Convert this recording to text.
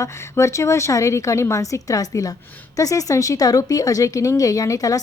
वरचेवर शारीरिक आणि मानसिक त्रास दिला. तसेच संशयित आरोपी अजय किनिंगे याने त्याला.